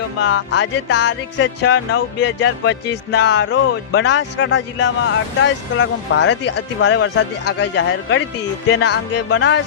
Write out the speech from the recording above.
આજે તારીખ છે 6/9/2025ના રોજ બનાસકાંઠા જિલ્લામાં 48 કલાકમાં ભારેથી અતિ ભારે વરસાદની આગાહી જાહેર કરી હતી. તેના અંગે બનાસ